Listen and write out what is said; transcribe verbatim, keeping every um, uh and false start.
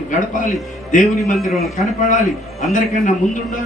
గడపాలి, దేవుని మందిరంలో కనపడాలి, అందరికన్నా ముందుండాలి.